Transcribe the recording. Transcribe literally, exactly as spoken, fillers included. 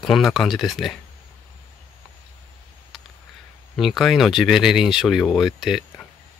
こんな感じですね。にかいのジベレリン処理を終えて。